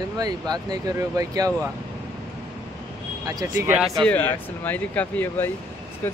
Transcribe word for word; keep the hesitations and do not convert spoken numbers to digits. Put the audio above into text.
भाई बात नहीं कर रहे हो भाई, क्या हुआ? अच्छा ठीक है, हंसी स्माइली काफ़ी है। स्माइली काफ़ी है भाई। इसको।